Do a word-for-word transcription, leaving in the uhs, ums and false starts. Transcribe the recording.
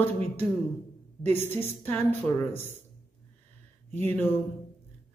What we do, they still stand for us. You know.